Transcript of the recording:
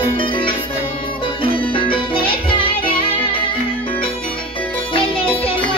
Cristo nunca me dejará. Él es el